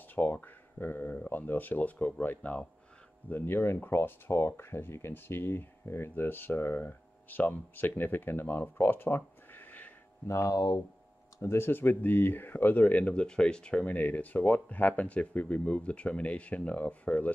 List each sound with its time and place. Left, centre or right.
0.1 s a sound: left
3.3 s speech: left
10.2 s speech: left
11.4 s speech: left; by 13.8 s centre
13.8 s speech: left